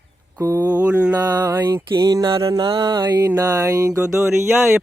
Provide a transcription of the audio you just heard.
কুল নাই, কিনার নাই, নাই গো দরিয়ায়।